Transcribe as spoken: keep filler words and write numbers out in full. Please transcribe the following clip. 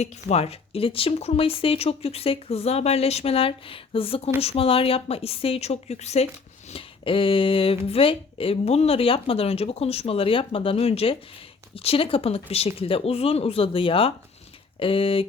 Var. İletişim kurma isteği çok yüksek, hızlı haberleşmeler, hızlı konuşmalar yapma isteği çok yüksek. Ee, ve bunları yapmadan önce, bu konuşmaları yapmadan önce içine kapanık bir şekilde uzun uzadıya e,